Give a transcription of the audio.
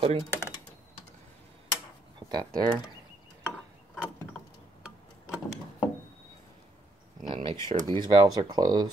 Pudding. Put that there. And then make sure these valves are closed.